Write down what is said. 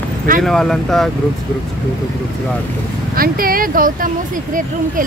మిగిలిన వాళ్ళంతా groups groups 2 2 గ్రూప్స్గా ఆడతారు. అంటే గౌతమ్ సీక్రెట్ రూమ్కి.